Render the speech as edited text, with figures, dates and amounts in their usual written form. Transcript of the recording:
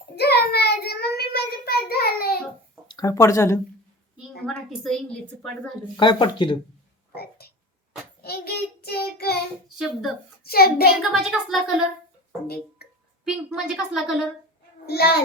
झालं माझं मम्मी, माझं पाठ झालंय. काय पाठ झालं? मराठीचं इंग्लिशचं पाठ झालं. काय पाठ केलं? इंग्लिशचे काय? शब्द. शब्द. पिंक म्हणजे कसला कलर? पिंक म्हणजे कसला कलर? लाल.